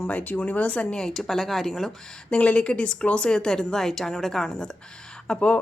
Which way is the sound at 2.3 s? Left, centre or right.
Centre.